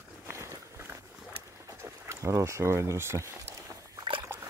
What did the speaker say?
Хорошие вайдерсы.